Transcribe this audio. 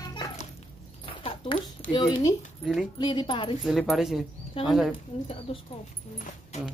Kaktus. Yo ini Lili. Lili Paris. Lili Paris ya. Jangan ini kaktus kopi.